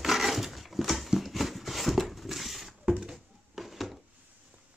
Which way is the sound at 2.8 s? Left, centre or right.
Centre.